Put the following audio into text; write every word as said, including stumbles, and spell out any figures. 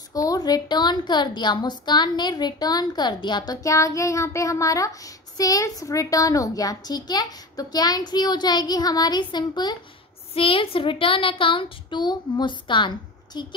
को रिटर्न कर दिया, मुस्कान ने रिटर्न कर दिया, तो क्या आ गया यहाँ पे हमारा सेल्स रिटर्न हो गया, ठीक है। तो क्या एंट्री हो जाएगी हमारी, simple sales return account to Muskan, ठीक है।